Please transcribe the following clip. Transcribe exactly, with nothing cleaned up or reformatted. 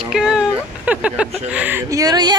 Hadi gel, hadi gel bir şeyler yiyelim. Yürü.